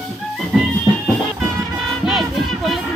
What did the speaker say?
এই বেশি করলে।